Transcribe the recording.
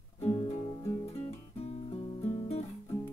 (no speech)